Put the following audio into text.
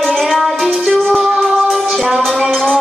Радість у очах.